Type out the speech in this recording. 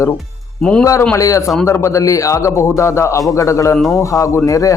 ಮುಂಗಾರು ಮಳೆಯ ಸಂದರ್ಭದಲ್ಲಿ ಆಗಬಹುದಾದ ಅವಘಡಗಳನ್ನು ಹಾಗೂ ನೆರೆ.